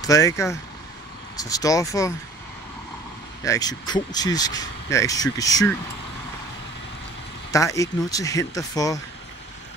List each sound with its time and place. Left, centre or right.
0.0 s speech: centre
3.4 s speech: centre
7.5 s speech: centre